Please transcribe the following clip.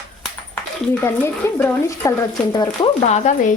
వీటన్నిటిని brownish colour వచ్చేంత వరకు బాగా.